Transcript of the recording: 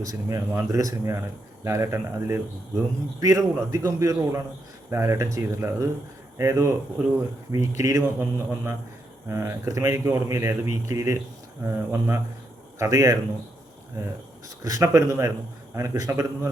സിനിമയാണ്, മാന്ത്രിക സിനിമയാണ്. ലാലേട്ടൻ അതിൽ ഗംഭീര റോൾ, അതിഗംഭീര റോളാണ് ലാലേട്ടൻ ചെയ്തിട്ടുള്ളത്. അത് ഏതോ ഒരു വീക്കിലിയിൽ വന്ന, കൃത്യമായി എനിക്ക് ഓർമ്മയില്ല, ഏതോ വീക്കിലിയിൽ വന്ന കഥയായിരുന്നു. കൃഷ്ണപ്പരുന്തെന്നായിരുന്നു. അങ്ങനെ കൃഷ്ണപ്പരുന്തെന്ന്.